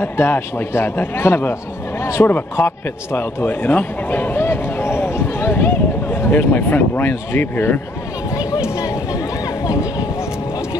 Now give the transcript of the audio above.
That dash like that, that kind of a sort of a cockpit style to it, you know? There's my friend Brian's Jeep here.